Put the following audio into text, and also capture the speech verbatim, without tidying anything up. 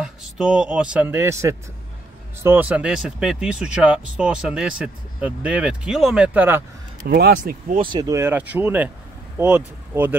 sto osamdeset, sto osamdeset pet tisuća sto osamdeset devet kilometara. Vlasnik posjeduje račune od održavanja.